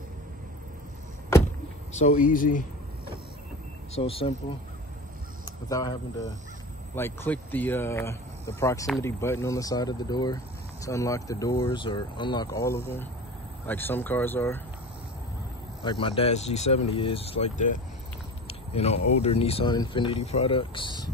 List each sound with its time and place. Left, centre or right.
2.0 s speech: left
3.9 s speech: centre
5.4 s speech: centre
15.8 s speech: centre
18.5 s a sound: centre
19.2 s speech: centre